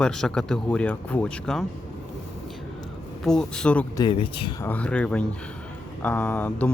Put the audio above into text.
Перша категорія квочка по 49 гривень.